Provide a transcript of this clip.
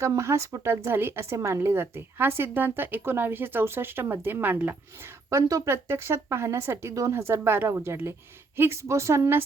महास्फोटात झाली असे मानले जाते. हा सिद्धांत 1964मध्ये मांडला, पण तो प्रत्यक्षात पाहण्यासाठी 2012 उजाडले. हिग्स बोसॉनना.